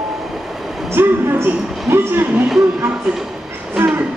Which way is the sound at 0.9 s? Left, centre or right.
Right.